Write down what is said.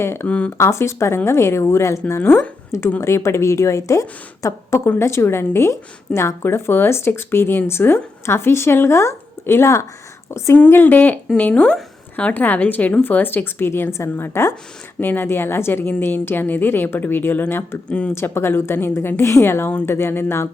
Office పరంగా వేరే ఊరు వెళ్తున్నాను. రేపటి వీడియో అయితే తప్పకుండా చూడండి. నాకు కూడా ఫస్ట్ ఎక్స్పీరియన్స్ అఫీషియల్గా ఇలా సింగిల్ డే నేను ట్రావెల్ చేయడం ఫస్ట్ ఎక్స్పీరియన్స్ అనమాట. నేను అది ఎలా జరిగింది ఏంటి అనేది రేపటి వీడియోలోనే చెప్పగలుగుతాను. ఎందుకంటే ఎలా ఉంటుంది అనేది నాకు.